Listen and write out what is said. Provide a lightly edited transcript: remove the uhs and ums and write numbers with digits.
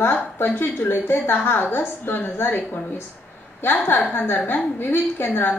25 जुलै ते 10 ऑगस्ट 2019 या तारखांदरम्यान विविध केंद्रांवर.